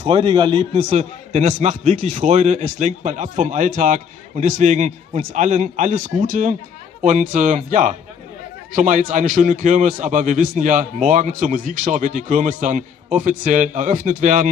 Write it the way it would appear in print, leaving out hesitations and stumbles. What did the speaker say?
Freudige Erlebnisse, denn es macht wirklich Freude, es lenkt mal ab vom Alltag und deswegen uns allen alles Gute und ja, schon mal jetzt eine schöne Kirmes, aber wir wissen ja, morgen zur Musikschau wird die Kirmes dann offiziell eröffnet werden.